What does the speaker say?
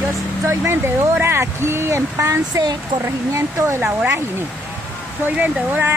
Yo soy vendedora aquí en Pance, corregimiento de La Vorágine. Soy vendedora.